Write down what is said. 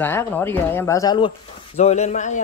Giá của nó thì em báo giá luôn. Rồi lên mã.